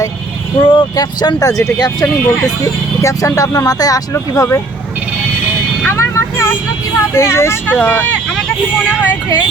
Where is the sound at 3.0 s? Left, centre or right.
Left.